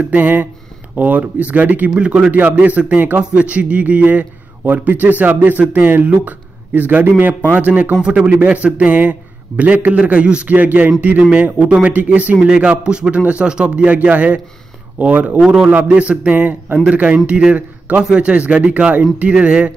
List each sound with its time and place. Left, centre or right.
0.0 s a man's voice: right
2.0 s a man's voice: right
7.9 s speech: centre
10.5 s a man's voice: right
12.4 s speech: centre
13.8 s a man's voice: right
15.4 s speech: centre
15.7 s a man's voice: right